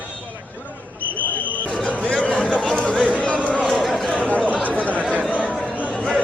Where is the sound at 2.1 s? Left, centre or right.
Left.